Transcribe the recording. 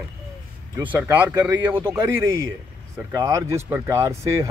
जो सरकार कर रही है वो तो कर ही रही है। सरकार जिस प्रकार से।